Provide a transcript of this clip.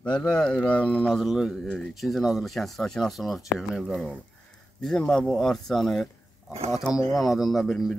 Bərdə rayonunun Nazırlı, 2-ci Nazırlı kənd sakini Aslanov Ceyhun Eldaroğlu. Bizim bu artsanı Atamoğlan adında bir.